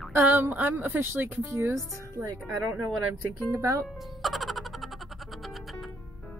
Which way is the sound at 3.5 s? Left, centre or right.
Right.